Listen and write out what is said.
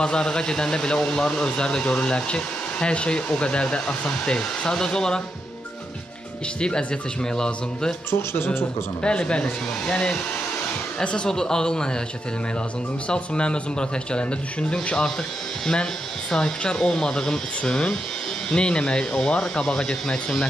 Bazarlığa gedəndə belə onların özləri də görürlər ki, hər şey o qədər də asan deyil. Sadəcə olaraq işləyib əziyyət çəkmək lazımdır. Çox işləsən çox qazanarsan. Bəli, bəli. Yəni əsas odur, ağılla hərəkət eləmək lazımdır. Misal üçün mənim özüm bura tək gələndə düşündüm ki, artıq mən sahibkar olmadığım üçün nə etmək olar qabağa getmək üçün?